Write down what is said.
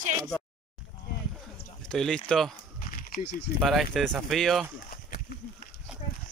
Estoy listo para este desafío.